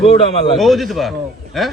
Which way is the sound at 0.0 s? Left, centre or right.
Centre.